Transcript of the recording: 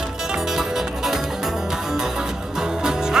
(no speech)